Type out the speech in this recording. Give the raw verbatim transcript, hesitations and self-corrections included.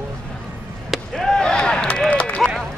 Yeah!